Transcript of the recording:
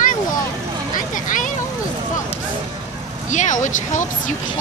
I love. I had all those books. Yeah, which helps you.